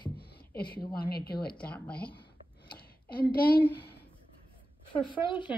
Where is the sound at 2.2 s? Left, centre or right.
Left.